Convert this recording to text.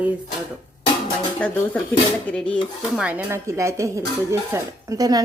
చేస్తాడు. మా ఇంట్లో దోశలు పిల్లలకి రెడీ చేస్తే మా ఆయన నాకు ఇలా అయితే హెల్ప్ చేస్తాడు, అంతేనా?